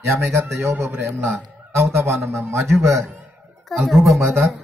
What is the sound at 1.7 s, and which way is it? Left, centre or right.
Speech, right.